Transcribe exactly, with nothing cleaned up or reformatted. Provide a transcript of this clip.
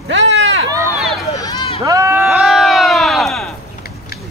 Да! Да!